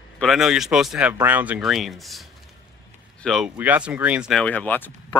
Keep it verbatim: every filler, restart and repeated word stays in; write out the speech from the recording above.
But I know you're supposed to have browns and greens. So we got some greens now. We have lots of